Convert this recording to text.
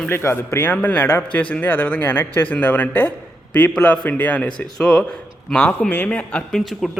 కాదు, ప్రియాంబుల్ని అడాప్ట్ చేసింది, అదేవిధంగా ఎనాక్ట్ చేసింది ఎవరంటే పీపుల్ ఆఫ్ ఇండియా అనేసి. సో మాకు మేమే అర్పించుకుంటున్న.